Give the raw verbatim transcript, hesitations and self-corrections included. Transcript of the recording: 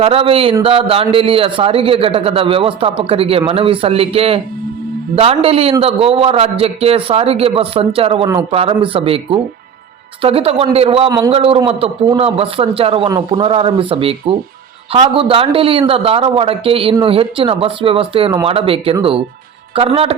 ಕರವೇಯಿಂದ ದಾಂಡೇಲಿಯ ಸಾರಿಗೆ ಘಟಕದ ವ್ಯವಸ್ಥಾಪಕರಿಗೆ ಮನವಿ ಸಲ್ಲಿಕೆ. ದಾಂಡೇಲಿಯಿಂದ ಗೋವಾ ರಾಜ್ಯಕ್ಕೆ ಸಾರಿಗೆ ಬಸ್ ಸಂಚಾರವನ್ನು ಪ್ರಾರಂಭಿಸಬೇಕು. ಸ್ಥಗಿತಗೊಂಡಿರುವ ಮಂಗಳೂರು ಮತ್ತು ಪೂನಾ ಬಸ್ ಸಂಚಾರವನ್ನು ಪುನರಾರಂಭಿಸಬೇಕು ಹಾಗೂ ದಾಂಡೇಲಿಯಿಂದ ಧಾರವಾಡಕ್ಕೆ ಇನ್ನೂ ಹೆಚ್ಚಿನ ಬಸ್ ವ್ಯವಸ್ಥೆಯನ್ನು ಮಾಡಬೇಕೆಂದು ಕರ್ನಾಟಕ.